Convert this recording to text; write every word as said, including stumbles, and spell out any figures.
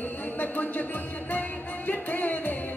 मैं कुछ भी नहीं जे तेरे।